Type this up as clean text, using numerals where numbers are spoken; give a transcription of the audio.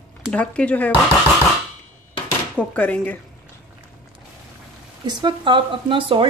ढक के जो है वो कुक करेंगे। इस वक्त आप अपना सॉल्ट